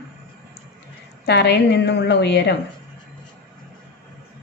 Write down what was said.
തറയിൽ നിന്നുമുള്ള ഉയരം.